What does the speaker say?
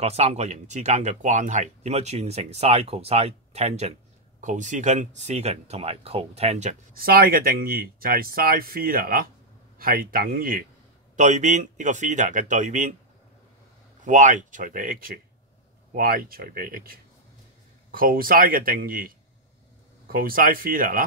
角三角形之間嘅關係點樣轉成 sin、cosine、tangent、cosecant、secant 同埋 cotangent。sin 嘅定義就係 sin theta 啦，係等於對邊呢個 theta 嘅對邊 y 除俾 h，y 除俾 h。cosine 嘅定義，cosine theta 啦。